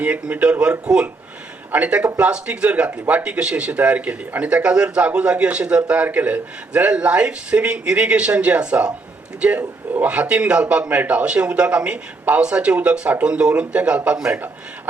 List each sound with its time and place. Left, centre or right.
0.0 s a man's voice: right
9.6 s a man's voice: right
10.1 s a man's voice: centre
14.3 s a man's voice: right